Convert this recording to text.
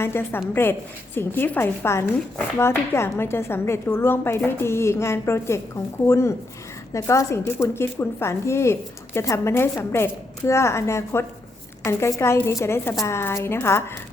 านจะสำเร็จสิ่งที่ใฝ่ฝันว่าทุกอย่างมันจะสำเร็จลุล่วงไปด้วยดี งานโปรเจกต์ของคุณ แล้วก็สิ่งที่คุณคิดคุณฝันที่จะทำมันให้สำเร็จเพื่ออนาคต อันใกล้ๆนี้จะได้สบายนะคะ